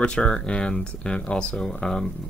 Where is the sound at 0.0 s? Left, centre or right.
Centre.